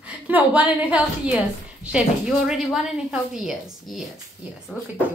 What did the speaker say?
No, 1.5 years. Chevy, you already 1.5 years. Yes, yes. Look at you.